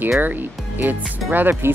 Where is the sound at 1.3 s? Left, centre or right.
Right.